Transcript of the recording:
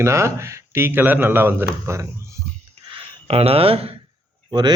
Tea colour நல்லா வந்திருக்கு பாருங்க. ஆனால் ஒரு